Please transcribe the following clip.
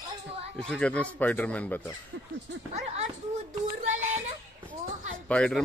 इसको कहते हैं स्पाइडरमैन बता। और दूर वाला है ना वो स्पाइडर।